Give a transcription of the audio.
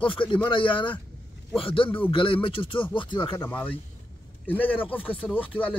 Qofka dhimanayaana wax dembi u galay ma jirto, waqti baa ka dhammaaday. Innagana qof kastana waqti baa.